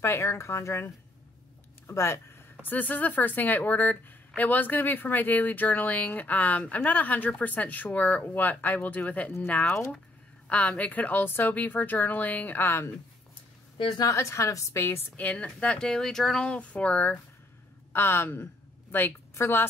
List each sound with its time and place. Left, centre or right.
0.0 s a woman's voice: left
2.6 s speech: left
14.0 s a woman's voice: left
15.1 s speech: centre
17.9 s a woman's voice: left